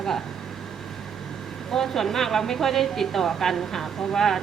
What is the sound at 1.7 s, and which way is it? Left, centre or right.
A woman's voice, centre.